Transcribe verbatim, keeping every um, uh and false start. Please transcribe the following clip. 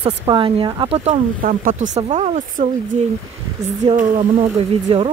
Спания, а потом там потусовалась целый день, сделала много видеороликов.